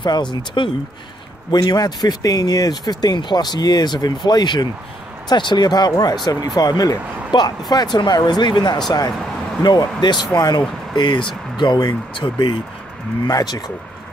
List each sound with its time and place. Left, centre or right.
0.0 s speech: left
1.5 s speech: left
7.3 s speech: left
8.8 s speech: left
11.0 s speech: left
13.3 s speech: left